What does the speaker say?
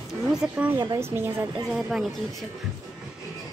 Музыка, я боюсь, меня забанит YouTube.